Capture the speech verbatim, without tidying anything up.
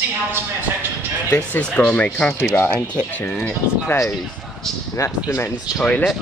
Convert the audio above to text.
This is Gourmet Coffee Bar and Kitchen, and it's closed. And that's the men's toilet.